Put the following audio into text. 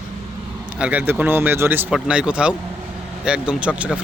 আর গাড়িতে কোনো major spot নাই কোথাও, একদম চকচকা।